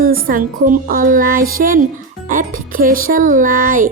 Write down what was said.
อสังคมออนไลน์ เช่น แอปพลิเคชันไลน์